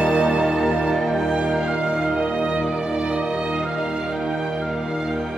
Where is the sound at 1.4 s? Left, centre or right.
Right.